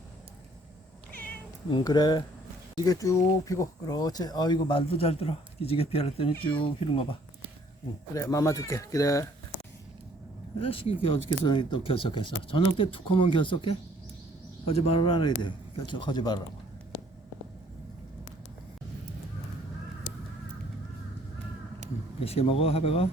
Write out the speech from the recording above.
응, 그래. 기지개 쭉 피고. 그렇지. 아이고, 말도 잘 들어. 기지개 피하랬더니 쭉 피는 거 봐. 응, 그래, 마마 줄게. 그래. 이 자식이 어저께서 또 결석했어. 저녁 때 툭하면 결석해? 하지 말아라 그래야 돼. 결석하지 말라고. 응, 맛있게 먹어, 하배가.